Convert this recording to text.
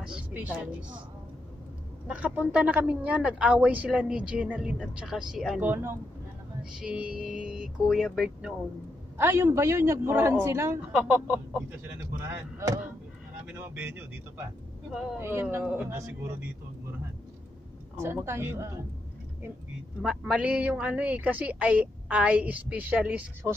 Hospital. Specialist. Nakapunta na kami niya, nag-away sila ni Jenaline at saka si ano, Gonong. si Kuya Bert noon. Ah, yun ba yun? Nagmurahan Oo. sila? Dito sila nagmurahan. Oo. Marami naman venue dito pa. Eh, yun lang. Ganda siguro dito magmurahan. Oh, Saan tayo? Gate 2. Mali yung ano eh, kasi eye specialist.